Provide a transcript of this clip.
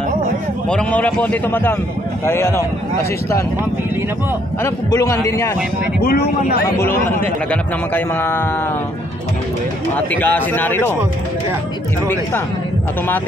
Murang-mura po dito, madam. Kay ano, assistant. Ma'am, pili na po. Ano, bulungan din yan. Bulungan na. Bulungan din. Naghanap naman kayo mga tigasin na rilo. Invicta. Automatic.